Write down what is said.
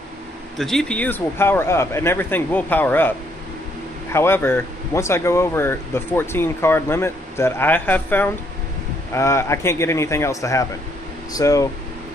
The GPUs will power up and everything will power up. However, once I go over the 14 card limit that I have found, I can't get anything else to happen. So